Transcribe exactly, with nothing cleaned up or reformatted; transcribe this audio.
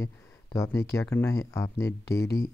तो आपने क्या करना है, आपने डेली।